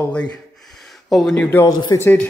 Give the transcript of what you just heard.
All the new doors are fitted.